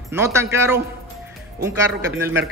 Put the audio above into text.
No tan caro, un carro que en el mercado.